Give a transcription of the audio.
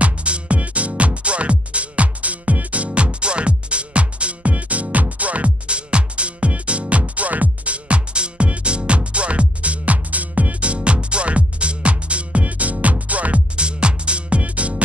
(no speech)